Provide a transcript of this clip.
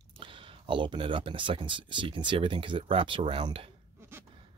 I'll open it up in a second so you can see everything because it wraps around.